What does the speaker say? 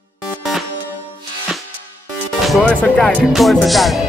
Toda esa carne, toda esa carne.